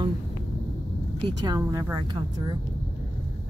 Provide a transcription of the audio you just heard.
P-Town whenever I come through.